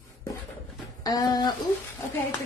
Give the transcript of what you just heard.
Ooh, okay.